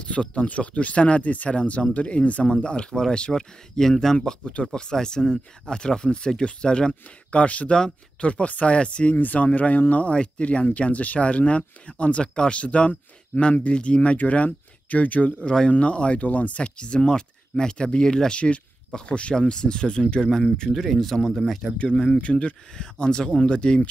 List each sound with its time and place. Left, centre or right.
0.0 s speech: left
2.4 s speech: left
6.9 s speech: left
7.7 s speech: left
8.3 s speech: left
9.1 s speech: left
15.4 s speech: centre
15.7 s speech: left
20.7 s speech: centre
21.7 s speech: left